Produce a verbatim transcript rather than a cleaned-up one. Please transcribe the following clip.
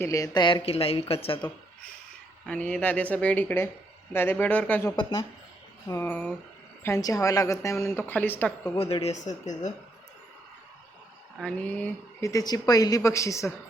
केले, तयार केला आहे विकतचा तो. आणि दाद्याचा बेड इकडे. दाद्या बेडवर काय झोपत ना, अं, फॅनची हवा लागत नाही म्हणून तो खालीच टाकतो गोदडी असं त्याचं. आणि ही त्याची पहिली बक्षिसं.